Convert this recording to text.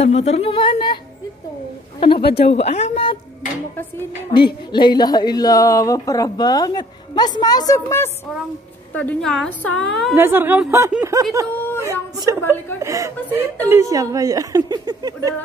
Motormu mana? Itu. Kenapa jauh amat? Mau ke sini. Di la ilaha illallah, parah banget. Mas masuk, Mas. Orang tadi nyasar. Nyasar kemana? Itu yang putar balikan ke situ. Ini siapa ya? Udah.